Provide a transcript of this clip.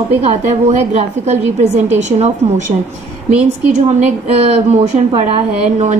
Topic आता है वो है graphical representation of motion. Means कि जो हमने मोशन पढ़ा है नॉन।